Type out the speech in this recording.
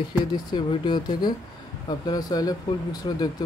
দেখিয়ে দিচ্ছি ভিডিও থেকে, আপনারা চাইলে ফুল পিকচার দেখতে।